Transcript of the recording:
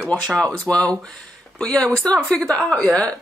Wash out as well. But yeah, we still haven't figured that out yet.